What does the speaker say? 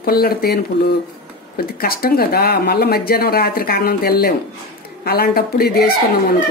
పుల్లడి తేనుపులు కొద్ది కష్టం కదా, మళ్ళీ మధ్యాహ్నం రాత్రికి అన్నం తినలేము. అలాంటప్పుడు ఇది వేసుకున్నాం అనుకో.